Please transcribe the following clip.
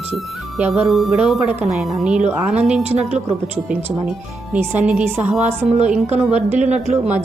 ఎవరు విడవబడకనైనా నీలో ఆనందించినట్లు కృప చూపించమని, నీ సన్నిధి సహవాసంలో ఇంకను వర్ధిల్లునట్లు మా.